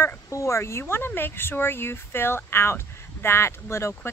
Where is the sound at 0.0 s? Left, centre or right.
Left.